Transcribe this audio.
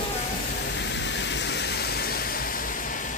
(no speech)